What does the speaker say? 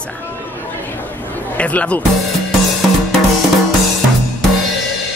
Es la duda.